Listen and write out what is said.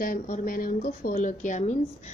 और मैंने उनको फॉलो किया, मीन्स।